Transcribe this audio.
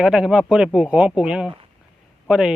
ก็ได้ขึ้นมาพอได้ปลูกของปลูกหยัง พอได้